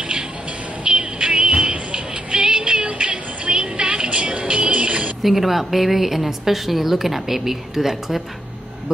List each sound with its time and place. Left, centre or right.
0.8 s music: right
2.8 s music: right
5.2 s a woman's voice: centre